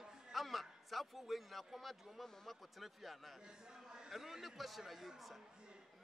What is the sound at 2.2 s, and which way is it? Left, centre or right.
Speech, centre.